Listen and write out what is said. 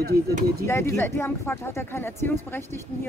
Die haben gefragt, hat er keinen Erziehungsberechtigten hier?